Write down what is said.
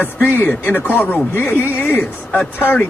As feared in the courtroom, here he is, Attorney.